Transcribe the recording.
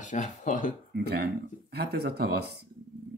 Igen. Hát ez a tavasz.